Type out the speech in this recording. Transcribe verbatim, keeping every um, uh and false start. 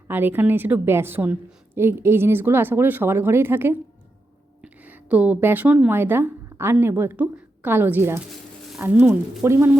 আর এখানে নিয়েছি একটু বেসন। এই এই জিনিসগুলো আশা করি সবার ঘরেই থাকে। তো বেসন, ময়দা আর নেবো একটু কালো জিরা আর নুন পরিমাণ।